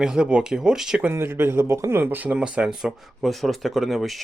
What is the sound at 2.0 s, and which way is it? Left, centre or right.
Speech, right.